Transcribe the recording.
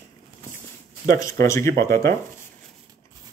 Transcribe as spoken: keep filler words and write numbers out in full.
Εντάξει, κλασική πατάτα.